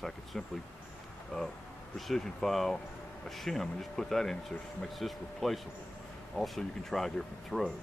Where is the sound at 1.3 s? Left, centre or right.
Left.